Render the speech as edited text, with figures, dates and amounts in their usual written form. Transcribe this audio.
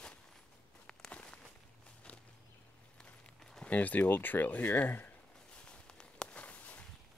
Here's the old trail here.